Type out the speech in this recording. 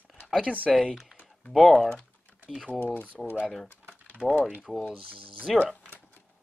I can say bar equals, or rather bar equals 0.